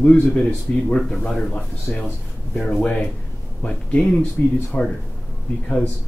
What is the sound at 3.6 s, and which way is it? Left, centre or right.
Speech, centre.